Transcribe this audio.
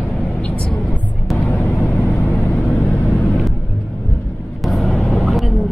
2층으로 갔어요. 오클랜드.